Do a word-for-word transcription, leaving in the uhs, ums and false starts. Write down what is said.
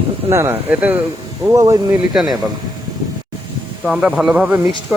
না না, এটা ও ওই নীলিটা নেই বল। তো আমরা ভালোভাবে মিক্সড।